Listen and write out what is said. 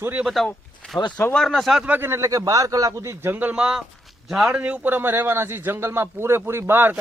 સૂર્ય બતાવો. હવે સવારના 7 વાગે ને એટલે કે 12 કલાક સુધી જંગલમાં ઝાડની ઉપર અમે રહેવાના છીએ. જંગલમાં પૂરેપૂરી 12.